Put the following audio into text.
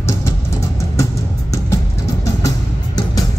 (no speech)